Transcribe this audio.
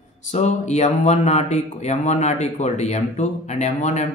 So M1 not equal to M2 and M1 M2.